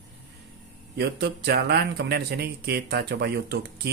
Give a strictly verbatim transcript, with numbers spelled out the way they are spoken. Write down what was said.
YouTube jalan, kemudian di sini kita coba YouTube.